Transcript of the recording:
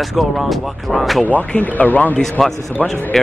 Let's go around, walk around. So walking around these spots, it's a bunch of